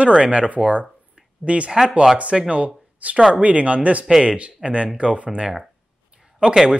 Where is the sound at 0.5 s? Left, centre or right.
Right.